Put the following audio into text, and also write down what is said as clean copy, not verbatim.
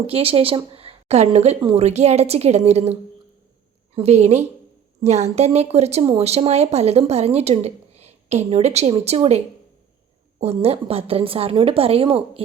നോക്കിയ ശേഷം കണ്ണുകൾ മുറുകെ അടച്ച് കിടന്നിരുന്നു. വേണി, ഞാൻ തന്നെ കുറിച്ച് മോശമായ പലതും പറഞ്ഞിട്ടുണ്ട്. എന്നോട് ക്ഷമിച്ചുകൂടെ? ഒന്ന് ഭദ്രൻ സാറിനോട് പറയുമോ?